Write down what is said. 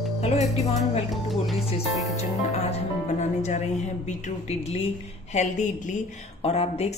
Hello everyone, welcome to Goldie's Tasteful Kitchen. आज हम बनाने जा रहे हैं बीटरूट इडली, हेल्दी इडली। और आप देख